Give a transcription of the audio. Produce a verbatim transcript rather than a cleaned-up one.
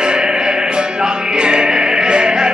La tierra.